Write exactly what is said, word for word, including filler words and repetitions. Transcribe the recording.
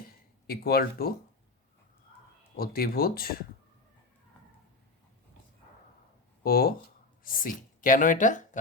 Equal to অতিভুজ ও C. কেন এটা?